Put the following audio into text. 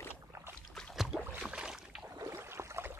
(no speech)